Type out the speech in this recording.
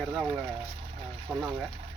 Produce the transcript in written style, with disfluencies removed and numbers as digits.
அவங்க சொன்னாங்க.